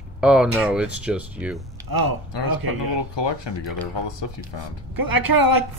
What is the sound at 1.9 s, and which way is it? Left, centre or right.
Speech, right.